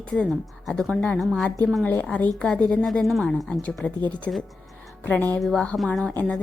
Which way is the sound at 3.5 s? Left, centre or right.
Centre.